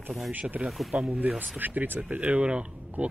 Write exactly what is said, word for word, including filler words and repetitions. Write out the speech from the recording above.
Tá najvyššia trieda Copa Mundial stoštyridsaťpäť eur.